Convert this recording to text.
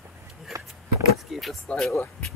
Польские это ставила.